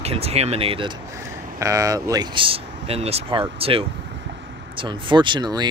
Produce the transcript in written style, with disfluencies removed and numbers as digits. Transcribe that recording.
Contaminated lakes in this park too. So unfortunately,